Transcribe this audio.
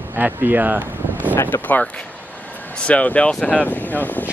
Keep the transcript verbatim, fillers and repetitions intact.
At the, uh, at the park. So they also have, you know,